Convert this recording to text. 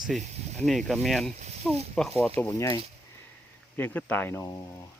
สิอันนี้ก็แมนโอ้ปลาคอตัวบักใหญ่ เพียงคือตายเนาะ